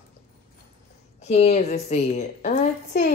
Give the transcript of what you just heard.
Kenzie said, Auntie.